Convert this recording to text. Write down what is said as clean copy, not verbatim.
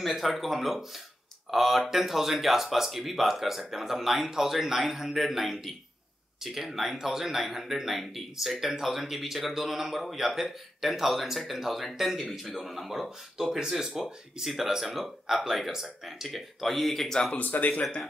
Method को हम लोग 10,000 के आसपास की भी बात कर सकते हैं, मतलब 9,990, ठीक है, 9,990 से 10,000 के बीच अगर दोनों नंबर हो या फिर 10,000 से 10,010 के बीच में दोनों नंबर हो, तो फिर से इसको इसी तरह से हम लोग अप्लाई कर सकते हैं, ठीक है। तो आइए एक एग्जांपल उसका देख लेते हैं।